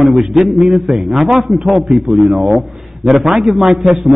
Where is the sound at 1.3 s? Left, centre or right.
Centre.